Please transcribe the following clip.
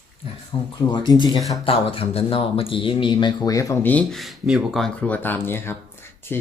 ห้องครัวจริงๆอะครับเตาทำด้านนอกเมื่อกี้มีไมโครเวฟตรงนี้มีอุปกรณ์ครัวตามนี้ครับที่